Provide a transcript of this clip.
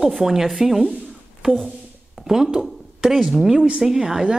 Pocophone F1 por quanto? R$ 3.100.